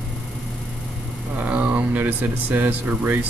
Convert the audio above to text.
Notice that it says erase.